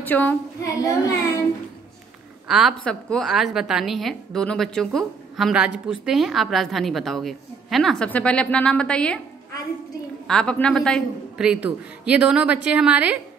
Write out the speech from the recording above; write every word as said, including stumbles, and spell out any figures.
बच्चों। Hello ma'am. आप सबको आज बतानी है, दोनों बच्चों को हम राज्य पूछते हैं, आप राजधानी बताओगे, है ना। सबसे पहले अपना नाम बताइए। आदित्री। आप अपना बताइए। प्रीतु। ये दोनों बच्चे हमारे।